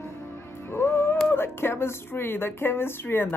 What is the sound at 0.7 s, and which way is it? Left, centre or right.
Music, left.